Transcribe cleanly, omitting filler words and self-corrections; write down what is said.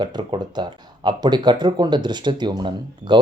கற்றுக் கொடுத்தார். அப்படி கற்றுக்கொண்ட திருஷ்டத்யும்னன்.